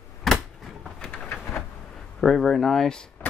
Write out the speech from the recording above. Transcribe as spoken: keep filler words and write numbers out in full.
Very, very nice.